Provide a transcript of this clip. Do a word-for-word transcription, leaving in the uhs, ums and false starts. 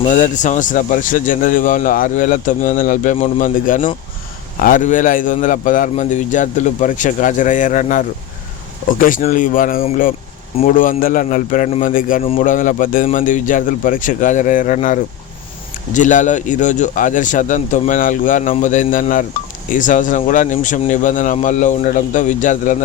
మొదటి సంవత్సర పరీక్షలో జనరల్ విభాగంలో ఆరు వేల తొమ్మిది వందల నలభై మూడు మందికి గాను ఆరు వేల ఐదు వందల పదహారు మంది విద్యార్థులు పరీక్షకు హాజరయ్యారన్నారు. వొకేషనల్ విభాగంలో మూడు వందల నలభై రెండు మందికి గాను మూడు వందల పద్దెనిమిది మంది విద్యార్థులు పరీక్షకు హాజరయ్యారన్నారు. జిల్లాలో ఈరోజు హాజరు శాతం తొంభై నాలుగుగా నమోదైందన్నారు. ఈ సంవత్సరం కూడా నిమిషం నిబంధన అమల్లో ఉండడంతో విద్యార్థులందరూ.